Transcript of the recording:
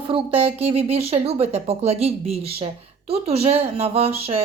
Фрукта, який ви більше любите, покладіть більше. Тут уже на ваше.